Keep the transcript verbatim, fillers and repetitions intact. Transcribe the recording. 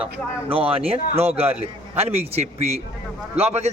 No onion, no garlic అని మీకు చెప్పి లోపలికి.